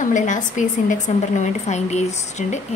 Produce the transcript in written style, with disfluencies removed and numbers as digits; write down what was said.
നമ്മൾ last space index നമ്പറിന് വേണ്ടി ഫൈൻഡ് ചെയ്തിട്ടുണ്ട്.